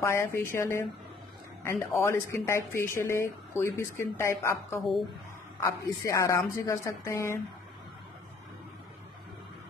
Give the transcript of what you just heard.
पाया फेशियल है and all skin type facial है। कोई भी स्किन टाइप आपका हो आप इसे आराम से कर सकते हैं।